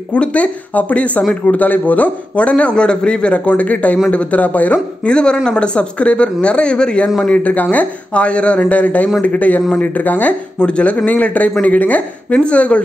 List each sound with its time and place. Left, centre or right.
0.1 s a man's voice: left
5.0 s a man's voice: centre; by 10.3 s left
10.6 s a man's voice: left